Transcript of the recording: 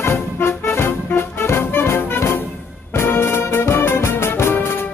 (no speech)